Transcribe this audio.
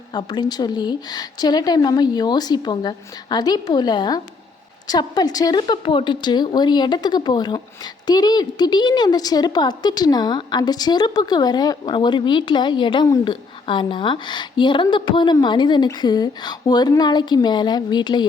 அப்படின்னு சொல்லி சில டைம் நம்ம யோசிப்போங்க. அதே போல் சப்பல் செருப்பை போட்டுட்டு ஒரு இடத்துக்கு போகிறோம். திடீர்னு அந்த செருப்பை அத்துட்டுனா அந்த செருப்புக்கு வர ஒரு வீட்டில் இடம் உண்டு. ஆனால் இறந்து போன மனிதனுக்கு ஒரு நாளைக்கு மேலே வீட்டில்.